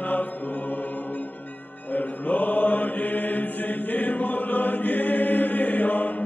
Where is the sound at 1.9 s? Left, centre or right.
Left.